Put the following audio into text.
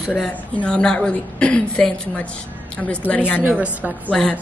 So that, you know, I'm not really saying too much. I'm just letting y'all know respectful. What happened.